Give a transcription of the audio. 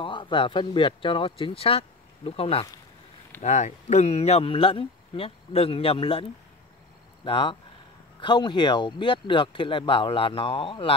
Và phân biệt cho nó chính xác, đúng không nào? Đây, đừng nhầm lẫn nhé, đừng nhầm lẫn. Đó, không hiểu biết được thì lại bảo là nó là.